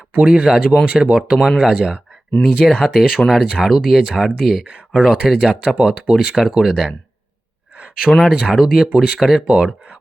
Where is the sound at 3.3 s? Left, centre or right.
Centre.